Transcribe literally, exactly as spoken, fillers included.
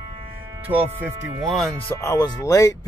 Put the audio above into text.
twelve fifty-one, so I was late.